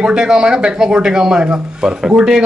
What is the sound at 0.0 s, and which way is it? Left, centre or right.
Speech, right.